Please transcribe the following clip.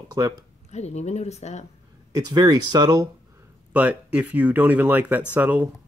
Clip. I didn't even notice that. It's very subtle, but if you don't even like that subtle,